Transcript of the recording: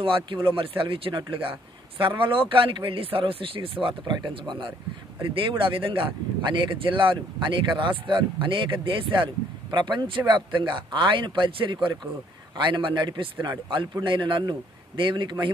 వాక్యంలో మరి సెలవిచ్చినట్లుగా సర్వలోకానికి వెళ్ళి సర్వ సృష్టికి సువార్త ప్రకటించమన్నారు. మరి దేవుడు ఆ విధంగా అనేక జిల్లాలు, అనేక రాష్ట్రాలు, అనేక దేశాలు ప్రపంచవ్యాప్తంగా ఆయన పరిచర్య కొరకు ఆయన మన నడిపిస్తున్నాడు. అల్పుడైన నన్ను దేవునికి మహిమ.